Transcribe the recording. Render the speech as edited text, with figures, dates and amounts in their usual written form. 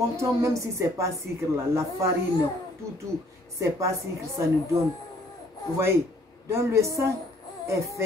Même si c'est pas sucre là, la farine, tout, tout, c'est pas sucre, ça nous donne. Vous voyez? Donc le sang est fait.